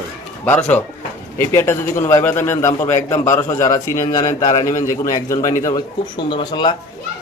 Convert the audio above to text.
1200। এই পেয়ারটা যদি কোনো ভাই ব্রাদার নেন, দাম পড়বে একদম 1200। যারা চিনেন জানেন তারা নেবেন, যে কোনো একজন ভাই নিতে পারবে। খুব সুন্দর মাশাআল্লাহ।